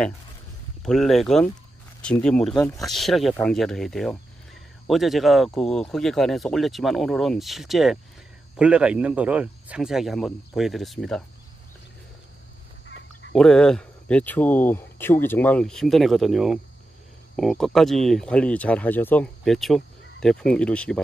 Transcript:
벌레건 진딧물이건 확실하게 방제를 해야 돼요. 어제 제가 그 흙에 관해서 올렸지만 오늘은 실제 벌레가 있는 거를 상세하게 한번 보여드렸습니다. 올해 배추 키우기 정말 힘든 해거든요. 끝까지 관리 잘 하셔서 배추 대풍 이루시기 바랍니다.